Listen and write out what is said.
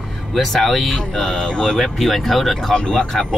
เว็บไซต์www.p1cargo.com หรือว่า carpro.